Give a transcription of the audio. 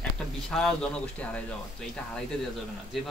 একটা বিশাল জনগোষ্ঠী হারাই যাওয়া, তো এটা হারাইতে দেওয়া যাবে না। যেভাবে।